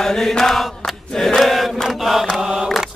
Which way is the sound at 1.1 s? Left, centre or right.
Centre.